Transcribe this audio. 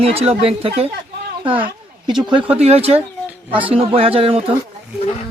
নিয়েছিল ব্যাংক থেকে। হ্যাঁ, কিছু ক্ষয়ক্ষতি হয়েছে 80-90 হাজারের মতন।